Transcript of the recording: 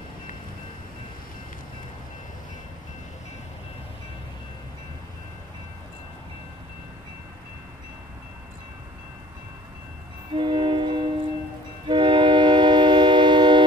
(no speech)